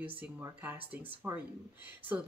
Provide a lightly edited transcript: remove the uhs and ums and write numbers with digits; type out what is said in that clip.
Producing more castings for you. So.